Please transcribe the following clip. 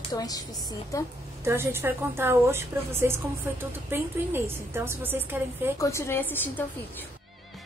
Ficita. Então a gente vai contar hoje pra vocês como foi tudo bem do início. Então se vocês querem ver, continue assistindo o vídeo.